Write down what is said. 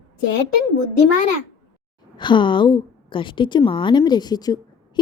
ചേട്ടൻ ബുദ്ധിമാനാ. ഹാവൂ, കഷ്ടിച്ച് മാനം രക്ഷിച്ചു.